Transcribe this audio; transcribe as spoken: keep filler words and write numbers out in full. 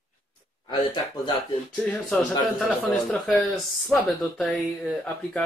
Ale tak poza tym. Czyli że co, że ten telefon jest trochę słaby do tej aplikacji.